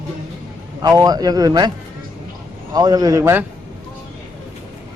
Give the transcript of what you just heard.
เอาอย่างอื่นไหม เอาอย่างอื่นอีกไหม